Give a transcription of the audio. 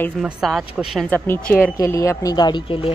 Massage cushions अपनी chair के लिए, अपनी गाड़ी के लिए।